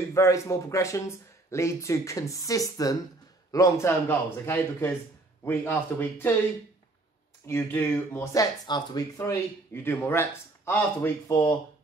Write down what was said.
Very small progressions lead to consistent long-term goals, okay? Because after week 2, you do more sets. After week 3, you do more reps. After week 4,